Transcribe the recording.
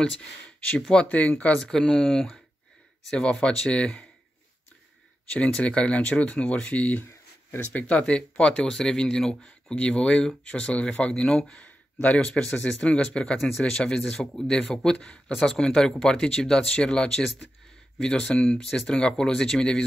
Mulți și poate, în caz că nu se va face, cerințele care le-am cerut nu vor fi respectate, poate o să revin din nou cu giveaway-ul și o să-l refac din nou, dar eu sper să se strângă, sper că ați înțeles ce aveți de făcut. Lăsați comentariu cu particip, dați share la acest video să se strângă acolo 10.000 de vizualizări.